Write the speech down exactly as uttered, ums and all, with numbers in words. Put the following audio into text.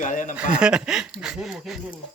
ลือเลยน้ำปลา เข้มบ่เข้มรุ่น.